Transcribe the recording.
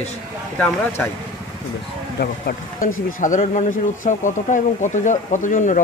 এটা আমরা চাই। বেশ, দেখো, কাটো। শিবির সাধারণ মানুষের উৎসাহ কতটা এবং কতজন?